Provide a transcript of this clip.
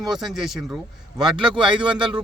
మోసం చేసిండ్రు. వడ్లకు 500.